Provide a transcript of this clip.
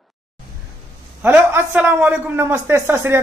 Hello अस्सलाम वालेकुम, नमस्ते, सत श्री।